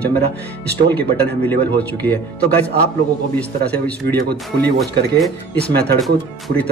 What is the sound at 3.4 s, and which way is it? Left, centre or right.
Speech, centre.